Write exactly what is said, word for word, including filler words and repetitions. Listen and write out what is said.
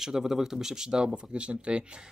Dowodowych to by się przydało, bo faktycznie tutaj.